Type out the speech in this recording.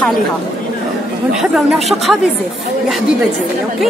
عليها ونحبها ونعشقها بزاف يا حبيبه ديالي. OK.